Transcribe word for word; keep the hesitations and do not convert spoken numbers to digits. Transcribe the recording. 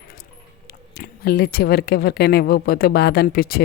మళ్ళీ చివరికి ఎవరికైనా ఇవ్వకపోతే బాధ అనిపించేది.